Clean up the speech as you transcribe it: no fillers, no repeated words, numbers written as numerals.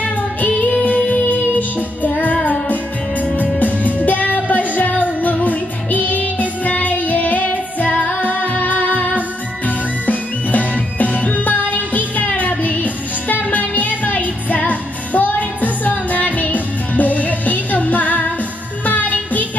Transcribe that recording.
Он и считал, да, пожалуй, и не знает сам. Маленький кораблик шторма не боится, борется с волнами, бурю и туман. Маленький.